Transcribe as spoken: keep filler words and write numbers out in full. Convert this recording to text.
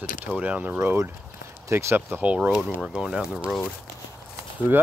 To tow down the road. Takes up the whole road when we're going down the road. So we got